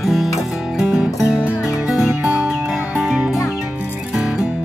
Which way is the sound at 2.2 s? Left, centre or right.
Centre.